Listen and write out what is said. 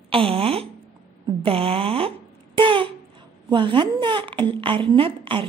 أ ب ت. وغنى الأرنب.